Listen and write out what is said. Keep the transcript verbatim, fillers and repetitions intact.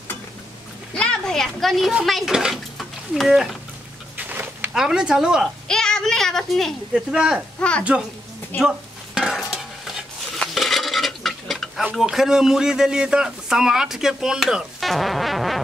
ला भैया कनी हो माइस। ए आब नहीं चालू। ए आब नहीं, आब नहीं एतबे है। हां जो जो अब ओखर में मुड़ी देलिए त समाठ के कोंडर।